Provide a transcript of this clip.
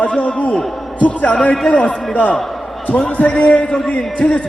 마주하고 속지 않아야 할 때가 왔습니다. 전 세계적인 체제.